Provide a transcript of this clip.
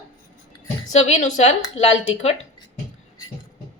चवीनुसार लाल तिखट.